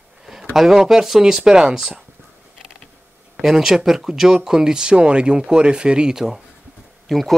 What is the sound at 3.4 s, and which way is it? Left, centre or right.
Speech, centre.